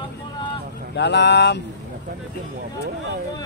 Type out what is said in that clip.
Dalam.